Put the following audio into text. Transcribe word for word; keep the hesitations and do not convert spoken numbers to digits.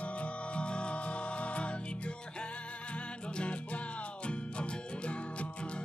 Keep your hand on that plow. Hold on.